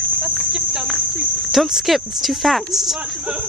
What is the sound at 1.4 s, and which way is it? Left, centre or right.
Speech, centre.